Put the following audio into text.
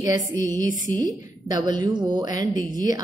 SEEC WONDER.